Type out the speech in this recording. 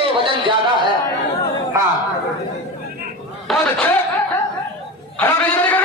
वजन ज्यादा है। हाँ, बहुत अच्छे। खड़ा।